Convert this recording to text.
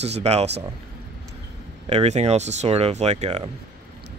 Is the balisong. Everything else is sort of like a